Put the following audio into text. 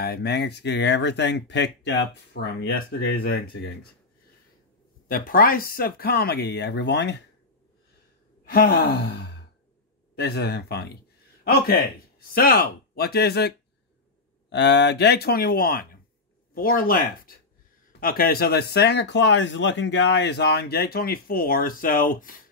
I managed to get everything picked up from yesterday's incident. The price of comedy, everyone. This isn't funny. Okay, so, what is it? Day 21. 4 left. Okay, so the Santa Claus looking guy is on day 24, so